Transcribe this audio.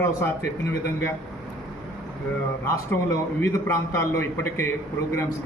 రావు sir చెప్పిన విధంగా రాష్ట్రంలో వివిధ ప్రాంతాల్లో ఇప్పటికే ప్రోగ్రామ్స్.